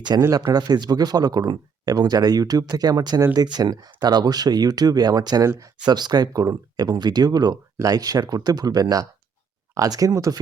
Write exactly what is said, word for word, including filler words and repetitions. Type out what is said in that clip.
Channel আপনারা ফেসবুকে follow করুন এবং যারা ইউটিউব থেকে আমার চ্যানেল দেখছেন তারা অবশ্যই ইউটিউবে আমার চ্যানেল সাবস্ক্রাইব করুন এবং ভিডিওগুলো লাইক শেয়ার করতে ভুলবেন না। আজকের মতো।